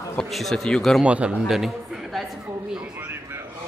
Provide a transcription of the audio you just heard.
እቺ ሴትዮ ገርሟታል እንደኔ። That's for me.